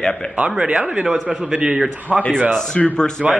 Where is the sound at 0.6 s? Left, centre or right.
Right.